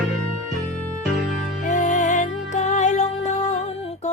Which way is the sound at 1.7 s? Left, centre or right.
Left.